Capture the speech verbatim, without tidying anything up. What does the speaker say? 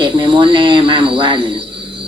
กแม่มนแน่มาเมื่อวานนี่นะ